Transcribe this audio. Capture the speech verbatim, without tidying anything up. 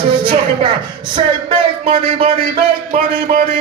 What I'm talking about. Say make money, money, make money, money.